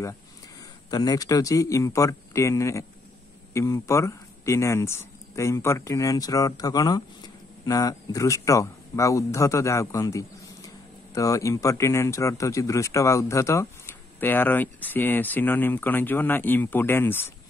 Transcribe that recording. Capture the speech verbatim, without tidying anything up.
ତ ନେକ୍ସଟ ହେଉଛି ଇମ୍ପରଟିନେନ୍ସ। ତ ଇମ୍ପରଟିନେନ୍ସର ଅର୍ଥ କ'ଣ ନା ଧୃଷ୍ଟ ବା ଉଦ୍ଧତ ଯାହାକୁ କୁହନ୍ତି। ତ ଇମ୍ପରଟିନେନ୍ସର ଅର୍ଥ ହେଉଛି ଧୃଷ୍ଟ ବା ଉଦ୍ଧତ। ତ ଏହାର ସିନୋନିମ୍ କ'ଣ ହେଇଯିବ ନା ଇମ୍ପୁଡେନ୍ସ।